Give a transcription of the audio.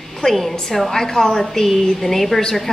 Clean. So I call it the neighbors are